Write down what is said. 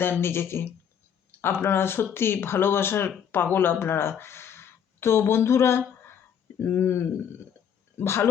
দেন নিজেকে। আপনারা সত্যি ভালোবাসার পাগল আপনারা। তো বন্ধুরা, ভালো।